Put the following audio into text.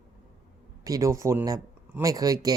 พี่ดูฝุ่นนะครับ ไม่เคยแกะ